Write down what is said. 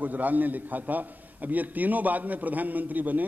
गुजराल ने लिखा था। अब ये तीनों बाद में प्रधानमंत्री बने।